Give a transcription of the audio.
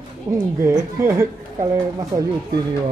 Nggih. Kalih Mas Wahyudi niku.